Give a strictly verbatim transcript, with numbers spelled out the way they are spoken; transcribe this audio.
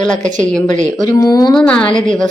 ഒക്കെ ചെയ്യുമ്പോഴേ ഒരു മൂന്ന് നാല് ദിവസം.